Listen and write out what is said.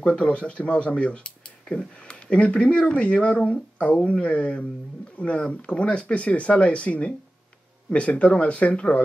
Cuento a los estimados amigos. En el primero me llevaron a como una especie de sala de cine, me sentaron al centro.